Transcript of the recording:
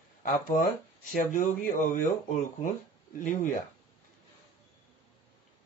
आपण शब्दयोगी अवयव ओळखून लिहूया.